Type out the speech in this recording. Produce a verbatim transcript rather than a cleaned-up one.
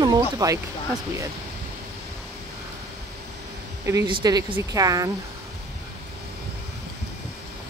A motorbike. That's weird. Maybe he just did it because he can.